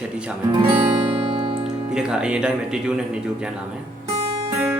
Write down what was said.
ချက်တီးချမယ်။ပြီးတဲ့အခါအရင်တိုင်းပဲတစ်ကြိုးနဲ့နှစ်ကြိုးပြန်လာမယ်။